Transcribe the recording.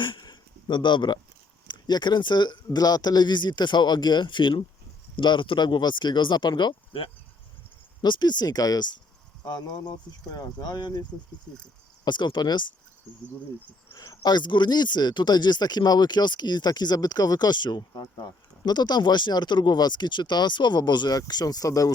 No dobra. Ja kręcę dla telewizji TVAG film dla Artura Głowackiego. Zna pan go? Nie. No z Piecnika jest. A no, coś kojarzę, ale ja nie jestem z Piecnika. A skąd pan jest? Z Górnicy. Ach, z Górnicy. Tutaj, gdzie jest taki mały kiosk i taki zabytkowy kościół. Tak. No to tam właśnie Artur Głowacki czyta Słowo Boże, jak ksiądz Tadeusz.